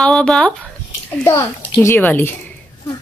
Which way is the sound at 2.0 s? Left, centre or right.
Left.